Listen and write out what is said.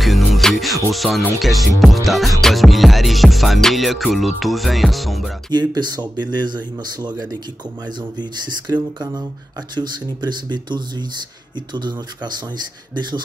Que não vê ou só não quer se importar com as milhares de família que o luto vem assombrar. E aí pessoal, beleza? Rima Solo HD aqui com mais um vídeo. Se inscreva no canal, ative o sininho para receber todos os vídeos e todas as notificações. Deixe nos